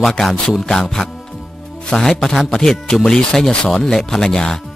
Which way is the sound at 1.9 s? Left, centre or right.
Centre.